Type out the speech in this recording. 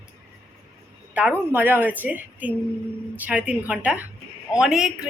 দারুণ মজা হয়েছে, 3-3.5 ঘন্টা অনেক।